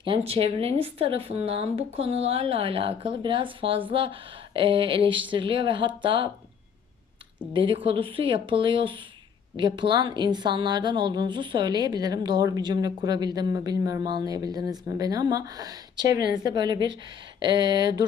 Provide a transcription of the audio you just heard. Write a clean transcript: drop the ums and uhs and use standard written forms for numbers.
Yani çevreniz tarafından bu konularla alakalı biraz fazla eleştiriliyor ve hatta dedikodusu yapılan insanlardan olduğunuzu söyleyebilirim. Doğru bir cümle kurabildim mi bilmiyorum, anlayabildiniz mi beni ama çevrenizde böyle bir durum.